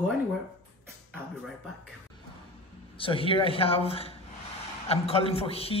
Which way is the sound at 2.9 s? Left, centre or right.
Centre.